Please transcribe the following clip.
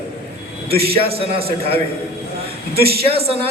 दुःशासनास ठावे, दुःशासना.